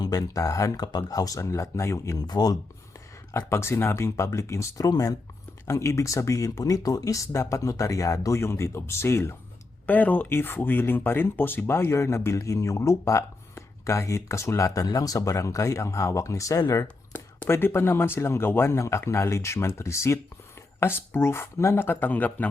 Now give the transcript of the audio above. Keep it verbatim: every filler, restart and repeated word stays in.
Bentahan kapag house and lot na yung involved. At pag sinabing public instrument, ang ibig sabihin po nito is dapat notaryado yung deed of sale. Pero if willing pa rin po si buyer na bilhin yung lupa, kahit kasulatan lang sa barangay ang hawak ni seller, pwede pa naman silang gawan ng acknowledgement receipt as proof na nakatanggap ng.